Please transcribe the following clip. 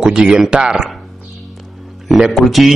Ku jigéen taar nekkul ci.